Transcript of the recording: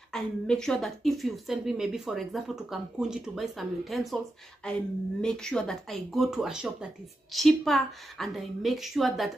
I make sure that if you send me maybe, for example, to Kamkunji to buy some utensils, I make sure that I go to a shop that is cheaper, and I make sure that